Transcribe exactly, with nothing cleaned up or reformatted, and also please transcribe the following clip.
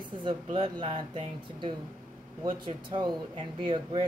This is a bloodline thing to do what you're told and be aggressive.